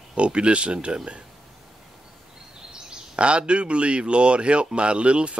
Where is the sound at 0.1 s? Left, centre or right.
Right.